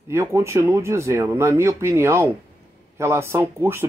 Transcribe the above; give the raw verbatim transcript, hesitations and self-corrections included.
E eu continuo dizendo, na minha opinião, relação custo.